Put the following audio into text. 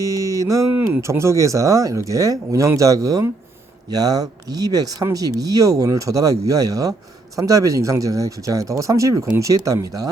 종속회사 이렇게 운영자금 약 232억 원을 조달하기 위하여 3자 배정 유상증자를 결정했다고 30일 공시했답니다.